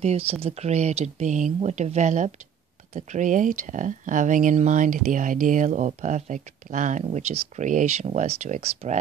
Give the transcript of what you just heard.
Attributes of the created being were developed, but the Creator, having in mind the ideal or perfect plan which his creation was to express,